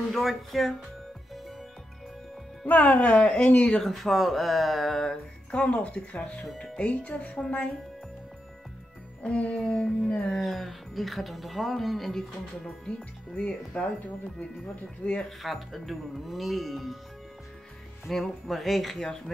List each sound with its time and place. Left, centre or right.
0.1 s speech: centre
2.6 s speech: left
3.3 s music: left
3.8 s speech: centre
5.5 s music: left
9.2 s music: left
10.3 s speech: centre
13.4 s music: left
15.2 s speech: centre
18.0 s speech: centre